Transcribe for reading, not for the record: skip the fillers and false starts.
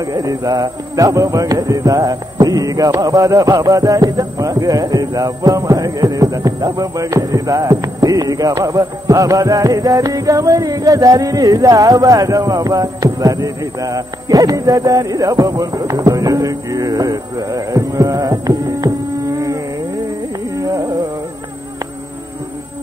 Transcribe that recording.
గరి ద దప మగరి ద రి గ మ ప ద మ ప ద ని ద మగరి ద ప మగరి ద దప మగరి ద రి గ మ ప మ ప ద ని ద రి గ మ రి గ ద రి ని ద ప ద మ ప ద రి ని ద గ రి the the ని ద ప మ గ ద య గ ద మ.